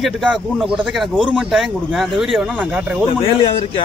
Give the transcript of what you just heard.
டிக்கெட்டுக்காக கூடின கூட்டத்துக்கு எனக்கு ஒரு மணி டைம் கொடுங்க. அந்த வீடியோ வேணா நான் காட்டுறேன். ஒரு மணி நேரம்.